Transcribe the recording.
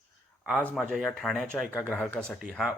आज माझ्या या ठाण्याच्या एका ग्राहकासाठी हा.